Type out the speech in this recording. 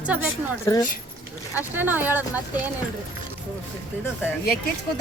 ಬೇಕು ನೋಡ್ರಿ, ಅಷ್ಟೇ ನಾವು ಹೇಳೋದು, ಮತ್ತೇನಿಲ್ರಿ.